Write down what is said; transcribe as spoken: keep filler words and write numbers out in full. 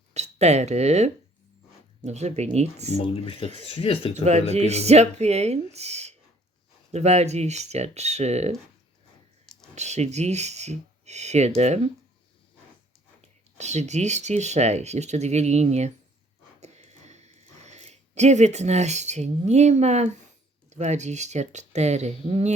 cztery. No żeby nic. Moglibyśmy tak z trzydziestek trochę lepiej dwadzieścia pięć, dwadzieścia trzy, trzydzieści siedem, trzydzieści sześć. Jeszcze dwie linie. dziewiętnaście nie ma, dwadzieścia cztery nie.